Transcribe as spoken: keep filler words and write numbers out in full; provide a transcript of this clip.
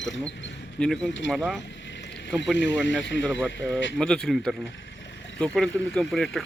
मित्रांनो, जेणेकरून तुम्हाला कंपनी निवडण्यासंदर्भात अ, मदत होईल मित्रांनो. तोपर्यंत तुम्ही कंपनी.